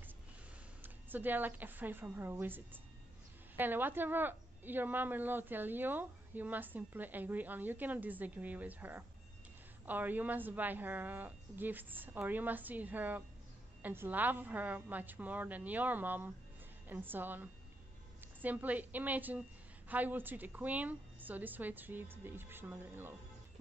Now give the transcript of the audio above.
So they are like afraid from her visit. And whatever your mom-in-law tell you, you must simply agree on. You cannot disagree with her. Or you must buy her gifts, or you must treat her and love her much more than your mom, and so on. Simply imagine how you will treat a queen, so this way treat the Egyptian mother-in-law.